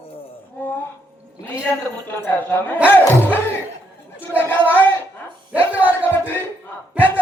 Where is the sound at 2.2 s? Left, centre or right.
Left.